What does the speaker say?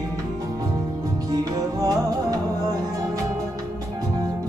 කියවා.